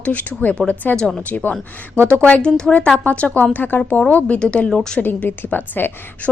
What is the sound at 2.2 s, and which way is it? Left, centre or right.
A woman's voice, left.